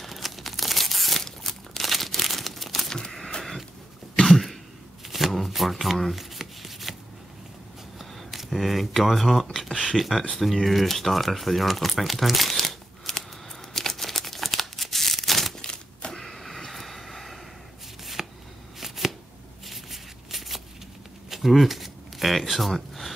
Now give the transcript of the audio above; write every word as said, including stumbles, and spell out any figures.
Barcon. Uh, Godhawk, she, that's the new starter for the Oracle Think Tanks. Ooh, excellent.